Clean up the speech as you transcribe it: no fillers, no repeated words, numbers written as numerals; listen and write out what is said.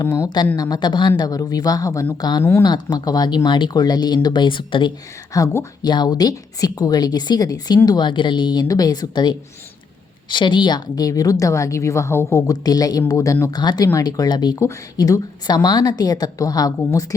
ಧರ್ಮವು ತನ್ನ ಮತಬಾಂಧವರು ವಿವಾಹವನ್ನು ಕಾನೂನಾತ್ಮಕವಾಗಿ ಮಾಡಿಕೊಳ್ಳಲಿ ಎಂದು ಬಯಸುತ್ತದೆ ಹಾಗೂ ಯಾವುದೇ ಸಿಕ್ಕುಗಳಿಗೆ ಸಿಗದೆ ಸಿಂಧುವಾಗಿರಲಿ ಎಂದು ಬಯಸುತ್ತದೆ. ಶರಿಯಾಗೆ ವಿರುದ್ಧವಾಗಿ ವಿವಾಹವು ಹೋಗುತ್ತಿಲ್ಲ ಎಂಬುದನ್ನು ಖಾತ್ರಿ ಮಾಡಿಕೊಳ್ಳಬೇಕು. ಇದು ಸಮಾನತೆಯ ತತ್ವ ಹಾಗೂ ಮುಸ್ಲಿಂ.